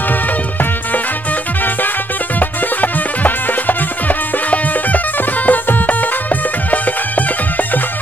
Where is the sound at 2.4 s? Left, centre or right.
Left.